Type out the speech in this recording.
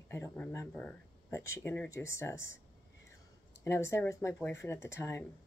I don't remember, but she introduced us. And I was there with my boyfriend at the time.